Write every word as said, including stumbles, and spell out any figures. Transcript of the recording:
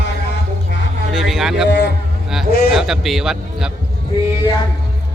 วันนี้มีงานครับ นะงานประจำปีวัดครับ เทียน